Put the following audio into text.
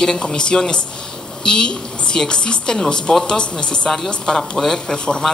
En comisiones y si existen los votos necesarios para poder reformar.